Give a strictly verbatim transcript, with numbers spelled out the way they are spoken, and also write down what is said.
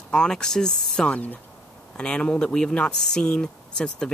Onyx's son, an animal that we have not seen since the